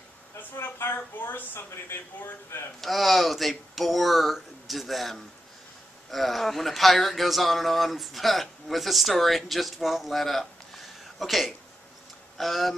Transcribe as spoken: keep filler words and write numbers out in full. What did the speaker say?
That's when a pirate bores somebody, they bored them. Oh, they bored them. Uh, when a pirate goes on and on with a story and just won't let up. Okay. Um,